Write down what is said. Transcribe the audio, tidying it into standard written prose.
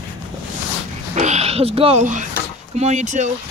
Let's go. Come on, you two.